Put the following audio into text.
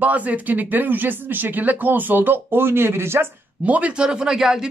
Bazı etkinlikleri ücretsiz bir şekilde konsolda oynayabileceğiz. Mobil tarafına geldiğimiz